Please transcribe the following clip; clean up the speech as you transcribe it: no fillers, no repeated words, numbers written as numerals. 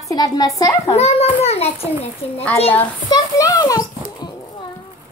C'est la de ma sœur? Non, non, non, la tienne, la tienne, la tienne. Alors. S'il te plaît, la tienne.